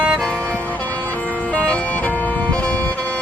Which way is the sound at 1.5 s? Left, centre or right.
Centre.